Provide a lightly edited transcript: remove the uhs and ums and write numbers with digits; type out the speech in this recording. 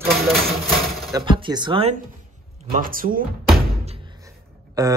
Kommen lassen. Dann packt ihr es rein, macht zu.